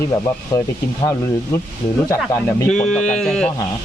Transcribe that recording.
ที่แบบว่าเคยไปกินข้าวหรือรู้จักกันเนี่ยมีผลต่อการแจ้งข้อหา